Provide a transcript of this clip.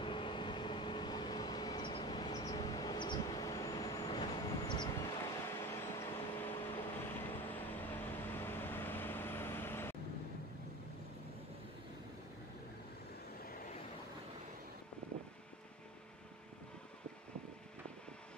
(no speech)